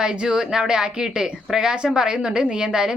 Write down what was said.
ബൈജു അവിടെ ആക്കിയിട്ട് പ്രകാശം പറയുന്നുണ്ട്, നീ എന്തായാലും